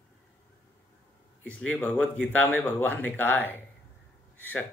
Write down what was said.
इसलिए भगवत गीता में भगवान ने कहा है,